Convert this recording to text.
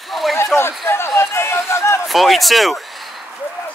42.